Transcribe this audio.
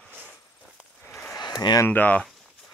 And